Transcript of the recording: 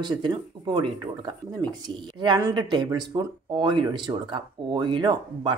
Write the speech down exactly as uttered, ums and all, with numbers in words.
ആവശ്യത്തിന് ഉപ്പ് പൊടി ഇട്ട് കൊടുക്കാം. ഒന്ന് മിക്സ് ചെയ്യുക. രണ്ട് table spoon oil ഒഴിച്ച് കൊടുക്കാം. ഓയിലോ.